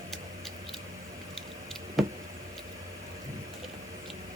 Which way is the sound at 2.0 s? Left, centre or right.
Centre.